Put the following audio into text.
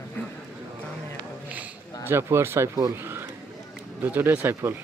জাফু আর সাইফুল, দুজনে সাইফুল।